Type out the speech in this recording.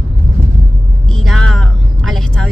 Ir al estadio.